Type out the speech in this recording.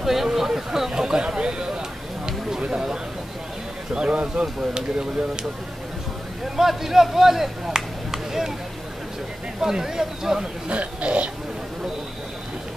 Se fue al sol, pues no quería pelear al sol. Bien, Mati, loco, dale. Bien. Bien la presión.